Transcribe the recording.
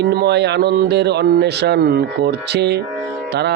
চিন্ময় আনন্দের অন্বেষণ করছে। তারা।